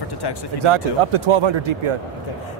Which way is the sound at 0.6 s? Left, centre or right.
Right.